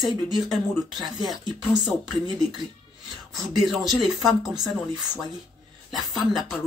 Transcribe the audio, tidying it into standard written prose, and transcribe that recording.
De dire un mot de travers, il prend ça au premier degré. Vous dérangez les femmes comme ça dans les foyers. La femme n'a pas le